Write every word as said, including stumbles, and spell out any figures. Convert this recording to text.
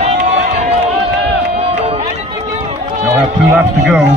They'll have two laps to go.